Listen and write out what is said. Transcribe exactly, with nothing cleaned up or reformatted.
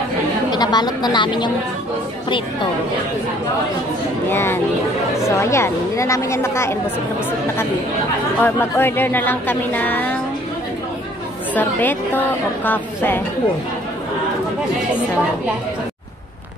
Pinabalot na namin yung prito. Ayan. So, ayan. Hindi na namin yan makain. Busog na busog na kami. Or mag-order na lang kami ng sorbeto o kape. So,